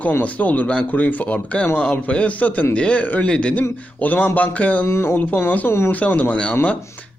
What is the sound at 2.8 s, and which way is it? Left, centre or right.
Speech, left.